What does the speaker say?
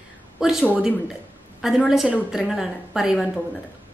ഒരു ചോദ്യമുണ്ട്, അതിനുള്ള ചില ഉത്തരങ്ങളാണ് പറയുവാൻ പോകുന്നത്.